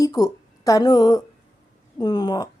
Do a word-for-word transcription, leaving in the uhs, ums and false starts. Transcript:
నీకు తను.